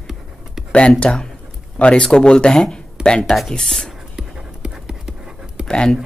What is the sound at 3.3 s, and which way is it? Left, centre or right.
Speech, centre.